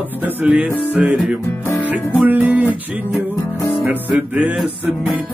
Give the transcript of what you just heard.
Автослесарем, Жигули чиню, с мерседесами.